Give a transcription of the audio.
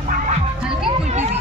हल्की फुल्की।